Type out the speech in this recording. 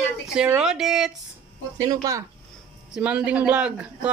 Si Roditz. Sino pa? Si Manding Vlog.